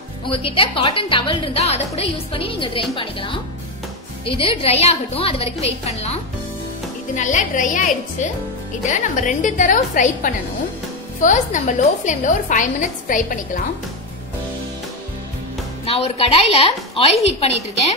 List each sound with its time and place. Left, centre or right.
0.3 s a woman's voice: left
15.8 s a woman's voice: left